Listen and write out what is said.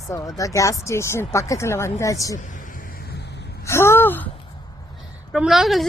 So the case station பக்கத்தில் வந்தாச்சு. ரொம்ப நாள் கழிச்சு.